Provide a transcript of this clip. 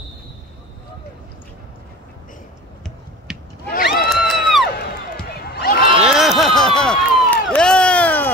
Yeah! Yeah!